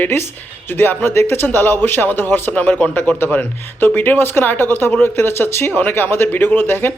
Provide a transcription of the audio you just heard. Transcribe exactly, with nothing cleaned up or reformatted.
Ladies. যদি আপনারা দেখতে চান, তাহলে অবশ্যই আমাদের হোয়াটসঅ্যাপ নাম্বারে কন্ট্যাক্ট করতে পারেন। তো ভিডিওর মাঝখানে আরেকটা কথা বলে রাখতে চাচ্ছি, অনেকে আমাদের ভিডিওগুলো দেখেন।